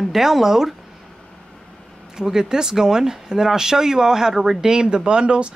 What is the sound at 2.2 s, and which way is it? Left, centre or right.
Speech, centre.